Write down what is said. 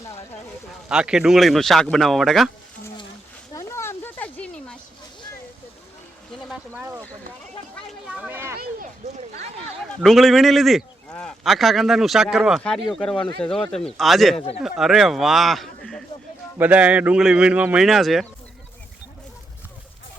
આખી ડુંગળીનું શાક બનાવવા માટે કા? ડુંગળી વીણી લીધી આખા કાંદાનું શાક કરવા. ખારીઓ કરવાનું છે, જો તમે. આજે? અરે વાહ, બધા અહીંયા ડુંગળી વીણવા મહિના છે.